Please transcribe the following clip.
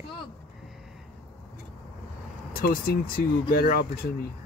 Toasting to better opportunity.